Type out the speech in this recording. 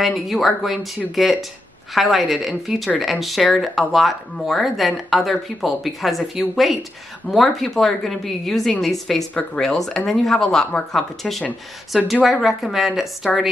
And you are going to get highlighted and featured and shared a lot more than other people, because if you wait, more people are going to be using these Facebook Reels and then you have a lot more competition. So do I recommend starting